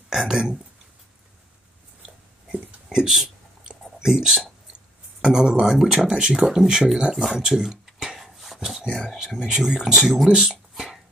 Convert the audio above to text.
And then it meets another line, which I've actually got. Let me show you that line too. Yeah, so make sure you can see all this.